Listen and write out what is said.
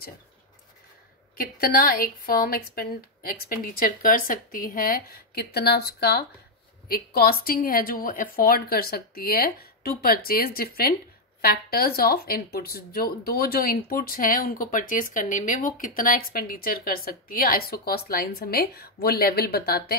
कितना एक firm expenditure कर सकती है, कितना उसका एक कॉस्टिंग है जो वो अफोर्ड कर सकती है to purchase different factors of inputs. जो दो जो इनपुट्स हैं उनको परचेज करने में वो कितना एक्सपेंडिचर कर सकती है, आइसोकॉस्ट लाइंस हमें वो लेवल बताते हैं।